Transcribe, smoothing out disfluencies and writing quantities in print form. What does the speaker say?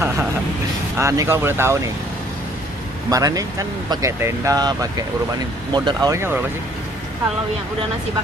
Ini kalau boleh tahu nih. Kemarin nih kan pakai tenda, pakai rumah ini, modal awalnya berapa sih? Kalau yang udah nasi.